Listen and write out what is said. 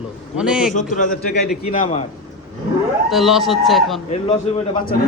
অনেক। 70,000 টাকা এটা কিনা আমার। তো লস হচ্ছে এখন। এর লস হইব, এটা বাচ্চা।